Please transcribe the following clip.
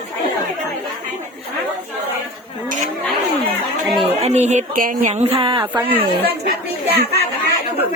อันนี้เฮ็ดแกงหยังค่ะ ฟังนี่